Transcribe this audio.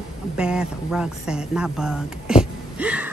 Bath rug set, not bug.